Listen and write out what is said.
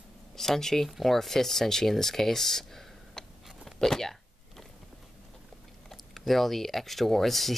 Senshi, or fifth Senshi in this case. But yeah. They're all the extra wars.